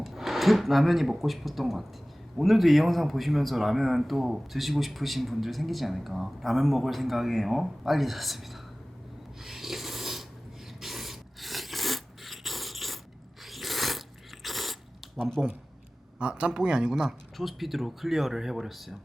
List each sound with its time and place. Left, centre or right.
0.0 s speech: centre
9.4 s snoring: centre
10.8 s filing: centre
13.4 s crunch: centre
14.4 s a sound: centre
16.1 s a man's voice: right
17.3 s speech: centre